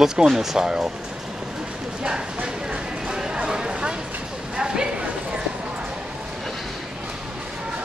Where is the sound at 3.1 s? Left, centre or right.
Centre.